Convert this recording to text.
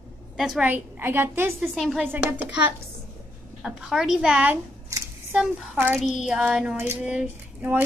That's right. I got this the same place I got the cups. A party bag, some party noises.